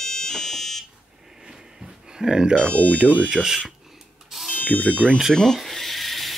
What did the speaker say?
And all we do is just give it a green signal.